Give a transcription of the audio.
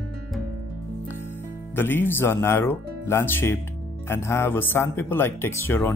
The leaves are narrow, lance-shaped, and have a sandpaper-like texture on